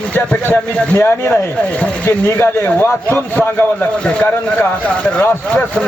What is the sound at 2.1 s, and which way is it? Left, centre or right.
A man's voice, left.